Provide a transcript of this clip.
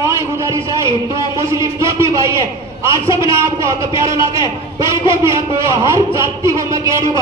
गुजारिश है, हिंदू मुस्लिम जो भी भाई है, आज सब ने आपको हक प्यारो लागे, कोई को भी हक हो, हर जाति को मैं कह रही हूँ।